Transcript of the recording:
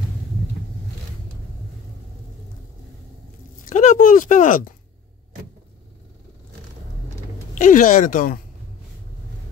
Cadê a porra dos pelados? E já era então.